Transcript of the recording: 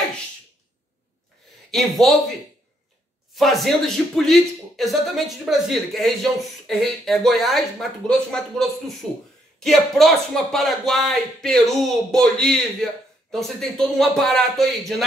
Envolve fazendas de político, exatamente de Brasília, que é região é Goiás, Mato Grosso e Mato Grosso do Sul, que é próximo a Paraguai, Peru, Bolívia. Então você tem todo um aparato aí de